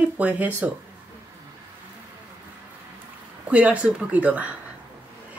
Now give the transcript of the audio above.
Pues eso, cuidarse un poquito más.